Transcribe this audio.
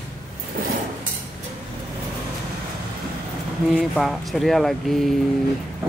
Ini Pak Surya lagi.